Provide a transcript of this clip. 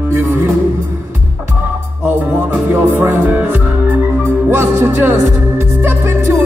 If you or one of your friends was to just step into